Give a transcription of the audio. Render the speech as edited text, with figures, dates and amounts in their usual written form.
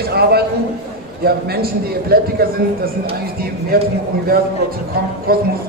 Arbeiten. Ja, Menschen, die Epileptiker sind, das sind eigentlich die mehr zum Universum oder zum Kosmos.